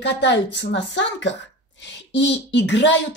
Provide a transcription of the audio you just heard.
Катаются на санках и играют.